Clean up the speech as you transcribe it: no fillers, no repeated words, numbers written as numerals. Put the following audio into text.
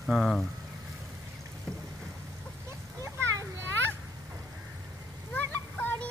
ஆ.